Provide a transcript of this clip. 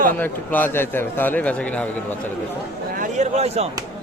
একটু প্লাস যাইতে হবে, তাহলেই বেচা কিনা হবে কিন্তু বাচ্চাটা দেখো।